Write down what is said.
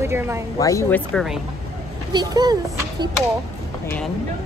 Why are you whispering? Because people. And?